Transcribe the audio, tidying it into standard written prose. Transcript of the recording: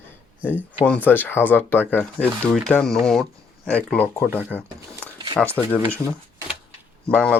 এই 50,000 টাকা, এই দুইটা নোট 1 লক্ষ টাকা। আশ্চর্য বিষয় না? বাংলা।